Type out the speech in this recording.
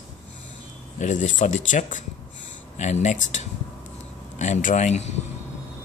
That is it for the chuck. And next I am drawing.